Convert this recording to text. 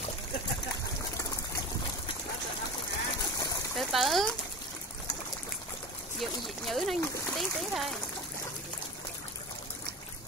Từ từ. Nhử nó tí tí thôi.